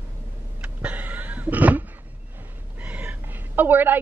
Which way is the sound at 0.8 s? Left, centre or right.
Centre.